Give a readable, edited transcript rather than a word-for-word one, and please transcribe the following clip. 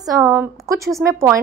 कुछ उसमें पॉइंट।